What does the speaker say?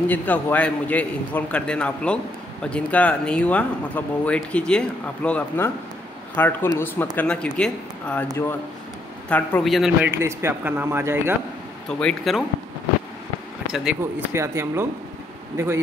जिनका हुआ है मुझे इन्फॉर्म कर देना आप लोग, और जिनका नहीं हुआ मतलब वो वेट कीजिए। आप लोग अपना हार्ट को लूज़ मत करना, क्योंकि जो third provisional merit list पे आपका नाम आ जाएगा, तो वेट करो। अच्छा देखो इस पे आते हैं हम लोग। देखो।